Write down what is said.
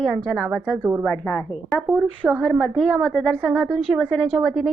यांच्या नावाचा जोर वाढला आहे. सोलापूर शहरमध्ये या मतदारसंघातून शिवसेनेच्या वतीने.